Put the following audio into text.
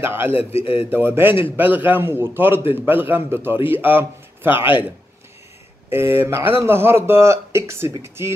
على ذوبان البلغم وطرد البلغم بطريقة فعالة. معانا النهاردة اكسبكتيل.